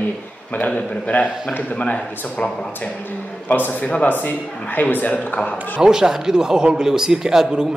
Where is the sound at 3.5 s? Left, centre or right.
Left.